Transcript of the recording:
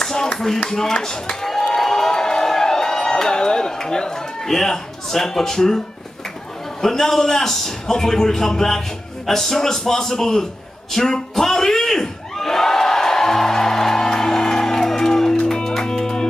Song for you tonight. Yeah, sad but true. But nevertheless, hopefully we'll come back as soon as possible to Paris!